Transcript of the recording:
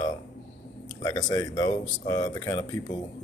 Like I say, those are the kind of people.